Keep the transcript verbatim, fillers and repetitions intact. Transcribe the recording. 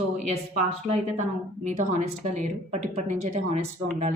So yes, పాస్ట్లో అయితే తను మీతో హానెస్ట్గా లేరు, బట్ ఇప్పటి నుంచి అయితే హానెస్ట్గా ఉండాలి.